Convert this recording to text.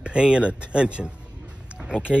Paying attention. Okay?